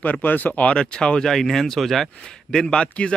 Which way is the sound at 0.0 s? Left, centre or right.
Left.